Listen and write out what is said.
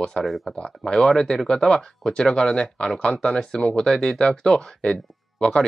される方、迷われている方は、こちらからね、簡単な質問を答えていただくと、わかる。